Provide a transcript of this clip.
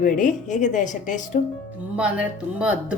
ಬೇಡಿ. ಹೇಗಿದೆ ಆಶಾ ಟೇಸ್ಟು? ತುಂಬ ಅಂದರೆ ತುಂಬ.